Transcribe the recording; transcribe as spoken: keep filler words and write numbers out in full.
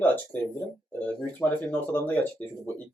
Açıklayabilirim. Ee, büyük ihtimalle filmin ortalarında gerçekleşiyordu bu ilk.